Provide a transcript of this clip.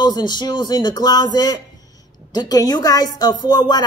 And shoes in the closet? Can you guys afford what